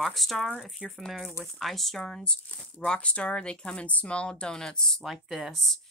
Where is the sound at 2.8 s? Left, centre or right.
Left.